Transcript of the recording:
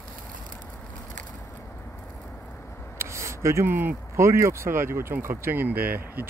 요즘 벌이 없어 가지고 좀 걱정인데.